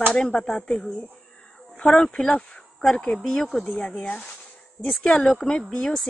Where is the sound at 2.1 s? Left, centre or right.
Left.